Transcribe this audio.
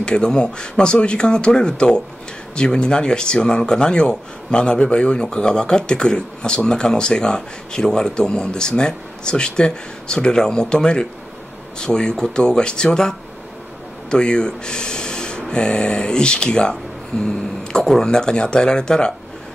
けれども、そういう時間が取れると、自分に何が必要なのか、何を学べばよいのかが分かってくる、そんな可能性が広がると思うんですね。そしてそれらを求める、そういうことが必要だという、意識が、心の中に与えられたら、